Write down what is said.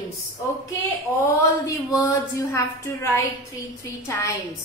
Okay, all the words you have to write 3 3 times.